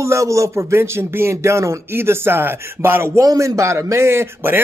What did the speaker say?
Level of prevention being done on either side, by the woman, by the man, but